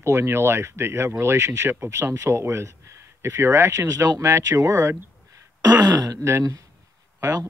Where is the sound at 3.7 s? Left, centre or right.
Right.